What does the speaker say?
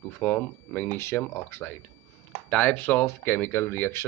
to form magnesium oxide. Types of chemical reaction.